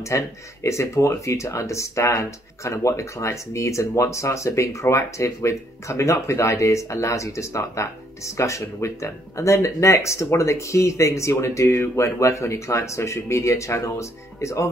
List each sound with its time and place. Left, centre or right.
0.0 s speech: left